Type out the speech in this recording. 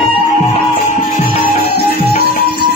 (no speech)